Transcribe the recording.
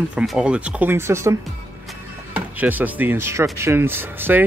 From all its cooling system, just as the instructions say.